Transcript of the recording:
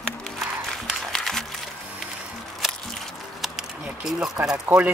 Y aquí los caracoles.